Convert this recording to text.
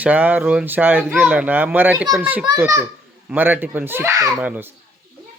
रोहन शाळेत गेला ना, मराठी पण शिकतो तो, मराठी पण शिकतोय माणूस.